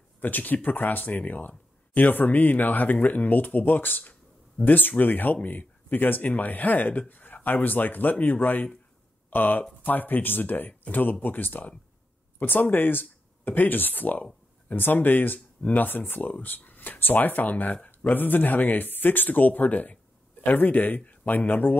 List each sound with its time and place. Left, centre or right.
0.2 s speech: left